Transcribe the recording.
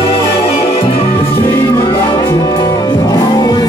Just dream about you. You're always.